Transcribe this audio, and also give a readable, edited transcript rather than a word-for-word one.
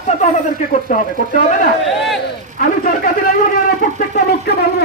তো আমাদেরকে করতে হবে, করতে হবে না? আমি চরকাদিরা ইউনিয়নের প্রত্যেকটা লোককে বলবো।